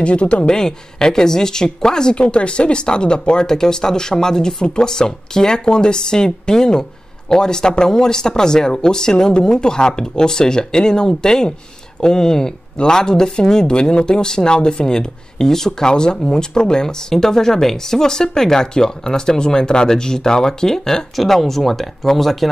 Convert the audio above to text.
Dito também é que existe quase que um terceiro estado da porta, que é o estado chamado de flutuação, que é quando esse pino ora está para 1, ora está para 0, oscilando muito rápido, ou seja, ele não tem um lado definido, ele não tem um sinal definido, e isso causa muitos problemas. Então veja bem, se você pegar aqui, ó, nós temos uma entrada digital aqui, né? Deixa eu dar um zoom até. Vamos aqui.